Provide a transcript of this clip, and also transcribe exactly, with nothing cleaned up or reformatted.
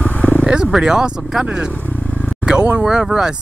This is pretty awesome. Kind of just going wherever I